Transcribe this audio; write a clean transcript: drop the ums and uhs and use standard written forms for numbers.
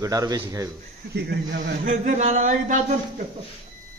ওটা আরো বেশি খাইব। রানা ভাই।